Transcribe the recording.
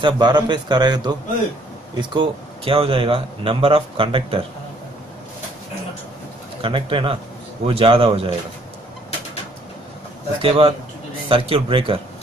ऐसा 12 फेस करेगा तो इसको क्या हो जाएगा, number of conductor है ना वो ज़्यादा हो जाएगा। उसके बाद सर्किट ब्रेकर।